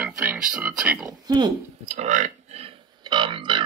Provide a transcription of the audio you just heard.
Things to the table. All right. They